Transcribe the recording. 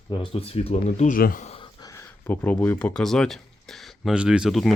Зараз тут світло не дуже. Попробую показати. Значить, дивіться, тут ми.